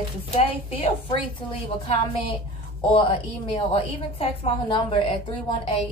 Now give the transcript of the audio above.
To say, feel free to leave a comment or an email or even text my number at 318.